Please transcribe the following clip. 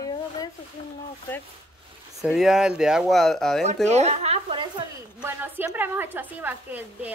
Yo de eso sí no sé. Sería el de agua adentro. Porque, ajá, por eso, bueno, siempre hemos hecho así, va, que el de